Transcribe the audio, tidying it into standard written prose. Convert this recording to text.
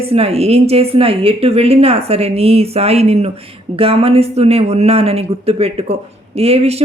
ఏం చేసినా, ఎటు వెళ్ళినా సరే నీ సాయి నిన్ను గమనిస్తూనే ఉన్నానని గుర్తుపెట్టుకో. ఏ విషయం.